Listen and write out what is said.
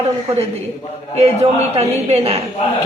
বারণ করে দিই, এই জমিটা নিবে না।